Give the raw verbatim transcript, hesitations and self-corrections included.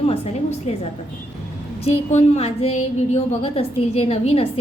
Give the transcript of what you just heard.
मसाले घुसले जातात. जे कोण माझे व्हिडिओ बघत असतील, जे नवीन असतील.